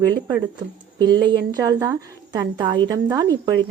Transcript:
வெளிப்படுத்தும். பிள்ளை என்றால்தான் தன் தாயிடம்தான் இப்படி.